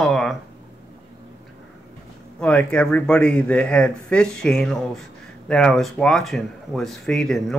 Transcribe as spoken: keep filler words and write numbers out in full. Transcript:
Like everybody that had fish channels that I was watching was feeding.